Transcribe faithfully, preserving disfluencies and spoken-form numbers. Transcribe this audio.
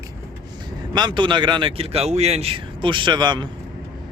Mam tu nagrane kilka ujęć, puszczę wam.